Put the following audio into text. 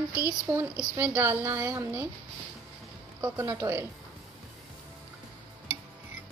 Teaspoon इसमें डालना है हमने कोकोनट ऑयल।